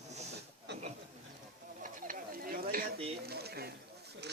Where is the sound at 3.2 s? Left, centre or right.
Right.